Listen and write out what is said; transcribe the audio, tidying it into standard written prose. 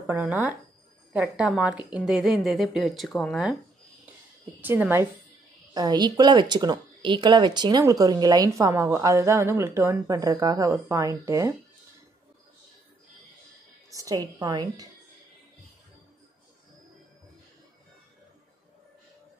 பண்ணோன்னா கரெக்டாக மார்க் இந்த இது இப்படி வச்சுக்கோங்க. வச்சு இந்த மாதிரி ஈக்குவலாக வச்சுக்கணும். ஈக்குவலாக வச்சிங்கன்னா உங்களுக்கு ஒரு இங்கே லைன் ஃபார்ம் ஆகும். அதுதான் வந்து உங்களுக்கு டேர்ன் பண்ணுறதுக்காக ஒரு point, straight point.